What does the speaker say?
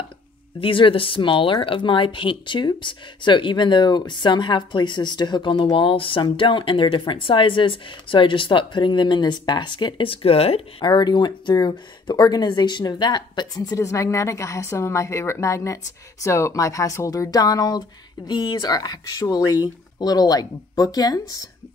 These are the smaller of my paint tubes. So even though some have places to hook on the wall, some don't, and they're different sizes. So I just thought putting them in this basket is good. I already went through the organization of that, but since it is magnetic, I have some of my favorite magnets. So my passholder Donald, these are actually little like bookends.